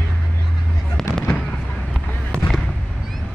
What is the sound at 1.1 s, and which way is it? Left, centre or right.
Fireworks, centre.